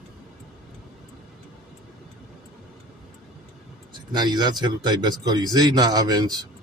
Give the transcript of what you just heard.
Sygnalizacja tutaj bezkolizyjna, a więc